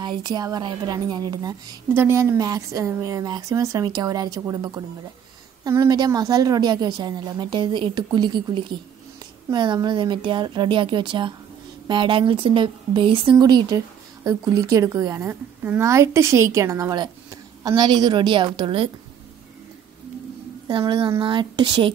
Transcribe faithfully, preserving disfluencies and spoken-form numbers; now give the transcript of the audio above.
ആഴ്ച ആവാറായപ്പോഴാണ് ഞാനിടുന്നത്. ഇതുകൊണ്ട് ഞാൻ മാക്സ് മാക്സിമം ശ്രമിക്കാം ഒരാഴ്ച കൂടുമ്പോൾ കൂടുമ്പോൾ. നമ്മൾ മറ്റേ മസാല റെഡിയാക്കി വെച്ചായിരുന്നല്ലോ, മറ്റേത് ഇട്ട് കുലുക്കി കുലുക്കി നമ്മൾ മറ്റേ റെഡിയാക്കി വെച്ച മാഡാങ്കിൾസിന്റെ ബേസും കൂടി ഇട്ട് അത് കുലുക്കിയെടുക്കുകയാണ്. നന്നായിട്ട് ഷേക്ക് ചെയ്യണം നമ്മൾ, എന്നാലേ ഇത് റെഡി ആവത്തുള്ളൂ. നമ്മൾ നന്നായിട്ട് ഷേക്ക്.